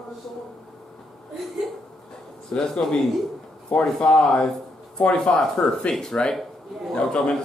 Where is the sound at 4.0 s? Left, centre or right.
Centre.